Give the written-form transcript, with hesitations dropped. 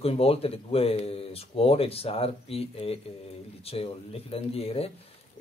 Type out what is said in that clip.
Coinvolte le due scuole, il Sarpi e il liceo Le Filandiere.